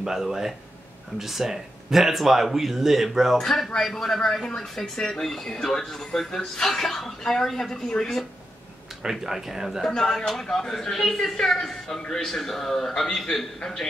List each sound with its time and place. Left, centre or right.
0.0 s speech: centre
3.3 s speech: centre
9.0 s speech: centre
9.8 s speech: centre